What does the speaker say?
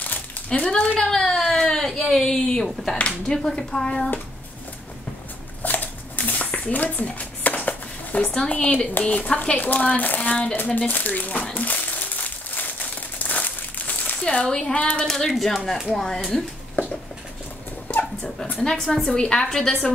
And another donut! Yay! We'll put that in the duplicate pile. Let's see what's next. So we still need the cupcake one and the mystery one. So we have another donut one. Let's open up the next one. So after this one,